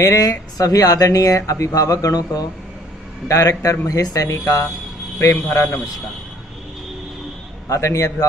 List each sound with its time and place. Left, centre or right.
0.0 s speech: left
3.3 s a man's voice: left
3.8 s speech: left
5.3 s a man's voice: left
7.6 s a man's voice: left